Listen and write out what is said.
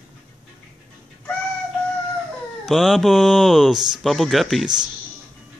Bubbles! Bubbles! Bubble guppies.